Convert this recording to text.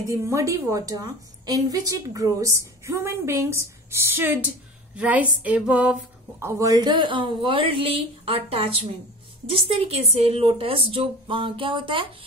The muddy water in which it grows, human beings should rise above worldly attachment. जिस तरीके से lotus जो क्या होता है?